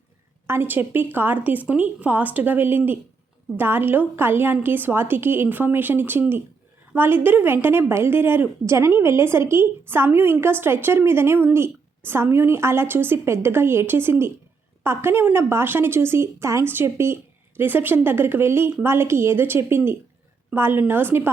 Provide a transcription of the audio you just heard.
అని చెప్పి కారు తీసుకుని ఫాస్ట్గా వెళ్ళింది. దారిలో కళ్యాణ్కి స్వాతికి ఇన్ఫర్మేషన్ ఇచ్చింది. వాళ్ళిద్దరూ వెంటనే బయలుదేరారు. జనని వెళ్ళేసరికి సంయు ఇంకా స్ట్రెచ్చర్ మీదనే ఉంది. సంయుని అలా చూసి పెద్దగా ఏడ్చేసింది. పక్కనే ఉన్న భాషని చూసి thanks చెప్పి రిసెప్షన్ దగ్గరికి వెళ్ళి వాళ్ళకి ఏదో చెప్పింది. వాళ్ళు నర్స్ని.